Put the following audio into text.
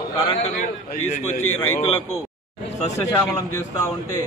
కరెంటును తీసుకొచ్చి రైతులకు సస్యశ్యామలం చేస్తూ ఉంటే.